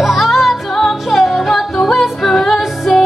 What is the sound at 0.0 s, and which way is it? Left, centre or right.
Music, centre.